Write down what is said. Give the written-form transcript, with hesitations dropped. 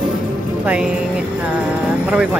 Playing, what are we playing?